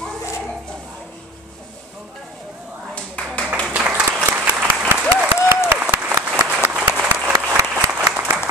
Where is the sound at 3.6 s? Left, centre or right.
Centre.